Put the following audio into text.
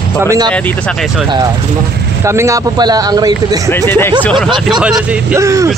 Kami nga dito sa Quezon. Kami nga po pala ang rated Rated X from Antipolo City.